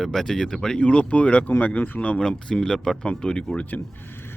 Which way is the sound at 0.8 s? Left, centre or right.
Left.